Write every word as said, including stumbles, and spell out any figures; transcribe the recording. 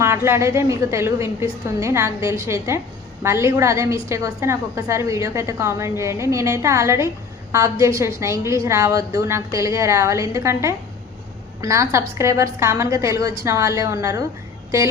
మాట్లాడేదే మీకు తెలుగు వినిపిస్తుంది నాకు తెలిసి అయితే. మళ్ళీ కూడా అదే మిస్టేక్ వస్తే నాకు ఒక్కసారి వీడియోకి అయితే కామెంట్ చేయండి. నేనైతే ఆల్రెడీ ఆఫ్ చేసేసిన, ఇంగ్లీష్ రావద్దు, నాకు తెలుగే రావాలి. ఎందుకంటే నా సబ్స్క్రైబర్స్ కామన్గా తెలుగు వచ్చిన వాళ్ళే ఉన్నారు. తెలుగు.